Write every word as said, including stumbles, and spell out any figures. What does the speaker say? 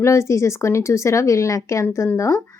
Blouse తీసేసుకొని చూసారా వీళ్ళ నెక్ ఎంత ఉందో.